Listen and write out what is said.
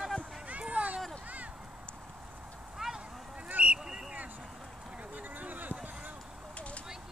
Go on, Adam.